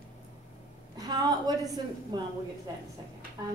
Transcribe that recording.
What is the, well, we'll get to that in a second.